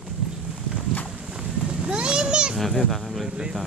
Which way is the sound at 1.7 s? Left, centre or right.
Right.